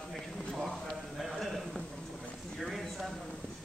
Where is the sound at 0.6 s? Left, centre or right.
Centre.